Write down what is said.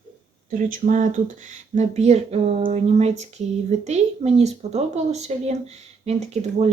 До речі, у мене тут набір німецький витий, мені сподобався він. Він такий доволі.